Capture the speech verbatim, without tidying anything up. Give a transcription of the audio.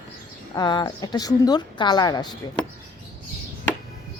একটা সুন্দর কালার আসবে।